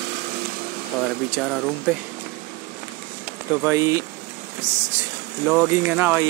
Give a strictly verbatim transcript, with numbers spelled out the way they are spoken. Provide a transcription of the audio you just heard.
और अभी जा रहा रूम पे। तो भाई व्लॉगिंग है ना भाई।